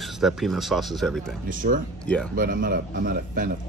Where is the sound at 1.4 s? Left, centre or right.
Right.